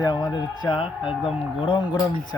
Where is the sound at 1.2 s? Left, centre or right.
Left.